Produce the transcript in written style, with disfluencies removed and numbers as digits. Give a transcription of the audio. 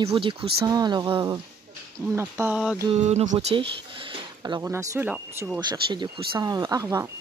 Niveau des coussins, alors on n'a pas de nouveauté. Alors on a ceux-là, si vous recherchez des coussins Arvin.